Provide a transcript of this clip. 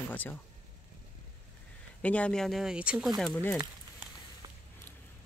거죠. 왜냐하면은 이 층꽃나무는